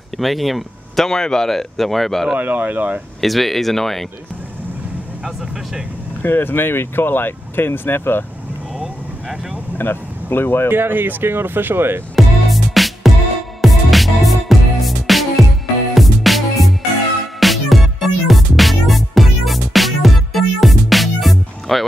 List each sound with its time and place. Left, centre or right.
0.2 s speech: centre
2.3 s speech: right
3.2 s speech: centre
6.2 s speech: left
8.7 s vehicle: centre
9.8 s speech: left
10.7 s speech: right
12.7 s music: centre